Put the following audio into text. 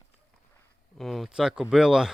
Ця кобила.